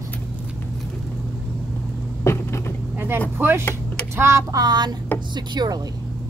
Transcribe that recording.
And then push the top on securely.